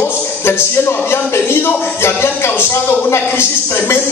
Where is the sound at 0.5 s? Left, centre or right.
Left.